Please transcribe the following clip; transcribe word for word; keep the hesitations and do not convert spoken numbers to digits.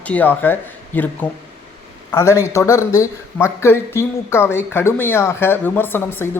ஆட்சியாக இருக்கும். அதனைத் தொடர்ந்து மக்கள் திமுகவை கடுமையாக விமர்சனம் செய்து.